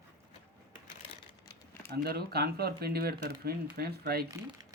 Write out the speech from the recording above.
అందరూ కార్న్ఫ్లవర్ పిండి పెడతారు ఫ్రెండ్స్ ఫ్రైకి.